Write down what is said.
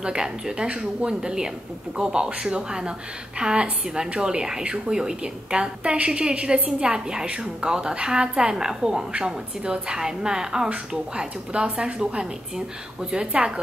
的感觉。但是如果你的脸部不够保湿的话呢，它洗完之后脸还是会有一点干。但是这一支的性价比还是很高的，它在买货网上我记得才卖20多块，就不到30多块美金，我觉得价格。